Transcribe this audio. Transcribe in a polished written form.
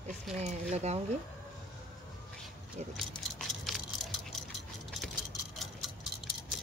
इसमें लगाऊंगी। ये देखिए।